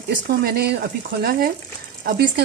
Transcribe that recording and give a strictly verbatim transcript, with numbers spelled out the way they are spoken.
इसको मैंने अभी खोला है। अभी इसके।